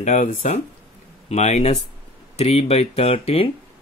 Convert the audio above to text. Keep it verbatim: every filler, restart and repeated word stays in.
ரெண்டாவது sum minus three by thirteen.